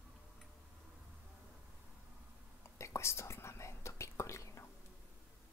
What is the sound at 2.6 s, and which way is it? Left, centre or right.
Whispering, left.